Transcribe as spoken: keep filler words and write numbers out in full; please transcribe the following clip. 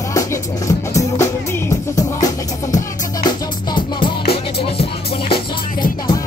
I get a little bit of me mixed with some hard liquor, some vodka that'll jumpstart my heart quicker than a shot when I get shot at the high.